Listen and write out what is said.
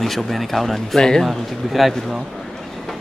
Niet zo ben, ik hou daar niet van, Nee, hè? Maar goed, ik begrijp het wel.